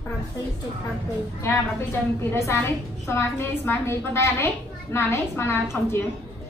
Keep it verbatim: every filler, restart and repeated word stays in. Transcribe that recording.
ប្រាំពីរចុចប្រាំពីរ ចាប្រាំពីរចុចប្រាំពីរដោយសារនេះស្មើគ្នាស្មើគ្នាប៉ុន្តែអានេះណានេះស្មើណាធំជាង។